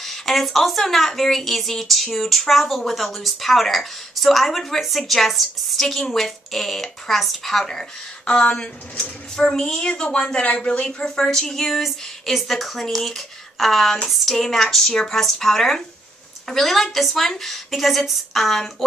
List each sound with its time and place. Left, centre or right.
0.0 s a woman's voice: centre; by 11.1 s left
11.1 s speech: centre